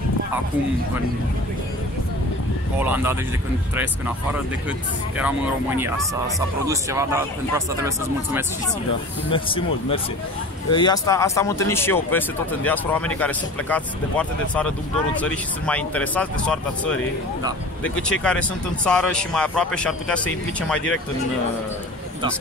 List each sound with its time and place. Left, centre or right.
2.8 s speech: centre
5.8 s speech: centre
9.3 s speech: centre